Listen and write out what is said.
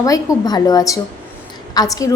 সবাই খুব ভালো আছো। আজকে।